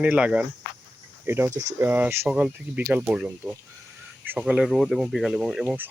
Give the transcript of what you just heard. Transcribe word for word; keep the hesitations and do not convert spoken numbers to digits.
লাগান, এটা হচ্ছে সকাল থেকে বিকাল পর্যন্ত, সকালে রোদ এবং বিকাল এবং এবং।